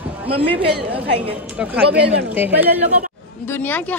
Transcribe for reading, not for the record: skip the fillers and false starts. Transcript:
Mummy भेल खाएंगे। तो खा के मिलते हैं। पहले लोगों दुनिया के।